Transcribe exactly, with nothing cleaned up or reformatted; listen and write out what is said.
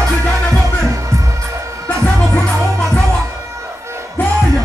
Vijana bombe. Nasema kuna uma sawa. Boya.